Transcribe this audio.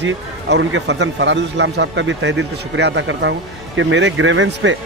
जी और उनके फर्जंद फराजुल इस्लाम साहब का भी तहे दिल से शुक्रिया अदा करता हूँ कि मेरे ग्रेवेंस पे।